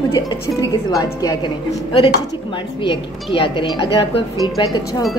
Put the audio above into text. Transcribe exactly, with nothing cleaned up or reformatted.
मुझे अच्छे तरीके से वॉच किया करें और अच्छे अच्छे कमेंट्स भी किया करें। अगर आपका फीडबैक अच्छा होगा।